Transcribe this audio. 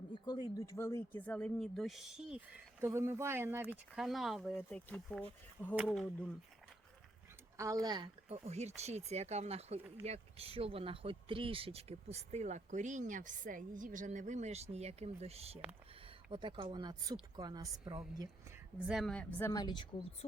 І коли йдуть великі заливні дощі, то вимиває навіть канави такі по городу. Але гірчиця, якщо вона хоч трішечки пустила коріння, все, її вже не вимиєш ніяким дощем. Отака вона цупка насправді. В земелечку.